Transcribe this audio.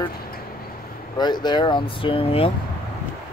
Right there on the steering wheel.